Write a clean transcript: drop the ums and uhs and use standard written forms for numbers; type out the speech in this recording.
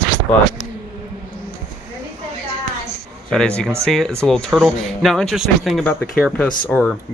But as you can see, it's a little turtle. Now, interesting thing about the carapace, or